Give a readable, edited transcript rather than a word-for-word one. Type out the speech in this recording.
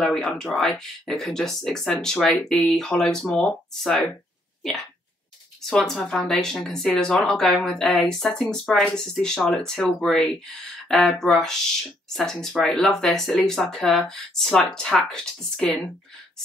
Glowy under eye. It can just accentuate the hollows more. So yeah. So once my foundation and concealer's on, I'll go in with a setting spray. This is the Charlotte Tilbury Airbrush setting spray. Love this. It leaves like a slight tack to the skin.